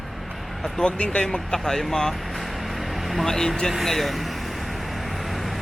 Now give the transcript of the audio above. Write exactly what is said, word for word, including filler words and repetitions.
At huwag din kayo magtaka yung mga mga agent ngayon.